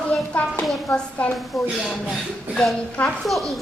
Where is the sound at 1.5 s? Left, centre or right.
Centre.